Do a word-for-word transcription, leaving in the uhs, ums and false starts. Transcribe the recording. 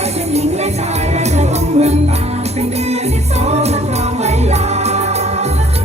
หญิงและชายและกระทงเมืองตากเป็นเดือนสิบสองมันคลองไหลลา